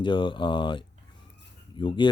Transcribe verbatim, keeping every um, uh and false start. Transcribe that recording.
이제 어, 여기에.